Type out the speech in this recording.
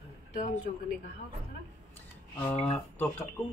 Term jong kane ka house tara? To katkum.